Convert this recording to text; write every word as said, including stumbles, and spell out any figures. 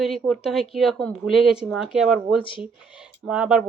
তৈরি করতে হয় কীরকম ভুলে গেছি, মাকে আবার বলছি, মা আবার।